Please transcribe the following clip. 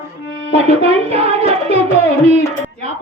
పట్టు పంట కట్టుకొని.